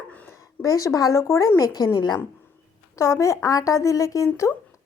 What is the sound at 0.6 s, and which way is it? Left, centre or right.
Speech, left.